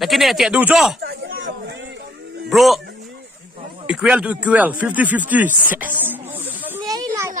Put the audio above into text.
Na kine te du cho. Bro, equal to equal, 50-50.